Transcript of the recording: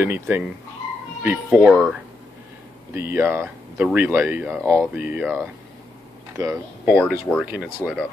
Anything before the relay, all the board is working, it's lit up.